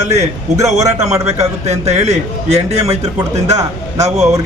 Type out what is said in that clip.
ಅಲ್ಲಿ ಉಗ್ರ ಹೋರಾಟ ಮಾಡಬೇಕಾಗುತ್ತೆ ಅಂತ ಹೇಳಿ ಈ NDA ಮೈತ್ರಿಕೂಟದಿಂದ ನಾವು ಅವ್ರಿಗೆ.